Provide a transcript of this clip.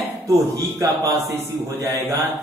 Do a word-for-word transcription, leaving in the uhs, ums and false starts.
तो ही का पॉसेसिव हो जाएगा।